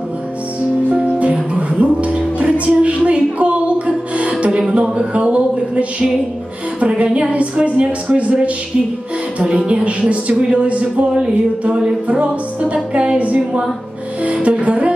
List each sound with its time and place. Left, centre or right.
0.6 s music: right
9.5 s speech: right
12.1 s music: right